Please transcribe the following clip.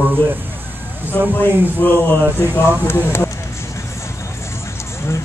Lift. Some planes will take off within a couple.